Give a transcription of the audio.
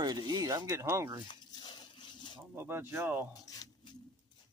Ready to eat. I'm getting hungry. I don't know about y'all.